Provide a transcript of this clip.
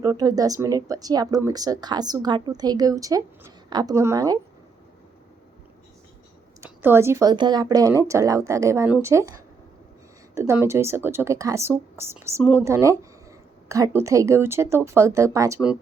Total 10 minute પછી આપણું mixer ખાસું ઘાટું થઈ ગયું છે આ પ્રમાણે. તો હજી ફર્ધર આપણે એને ચલાવતા રહેવાનું છે. તો તમે જોઈ શકો છો કે ખાસું સ્મૂધ અને ઘાટું થઈ ગયું છે. તો ફર્ધર 5 મિનિટ.